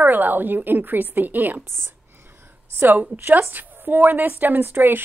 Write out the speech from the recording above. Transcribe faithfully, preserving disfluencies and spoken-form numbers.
Parallel, you increase the amps. So just for this demonstration,